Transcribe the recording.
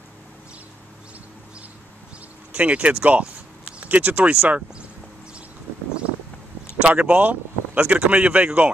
King of Kids Golf. Get your three, sir. Target ball. Let's get a Camellia Vega going.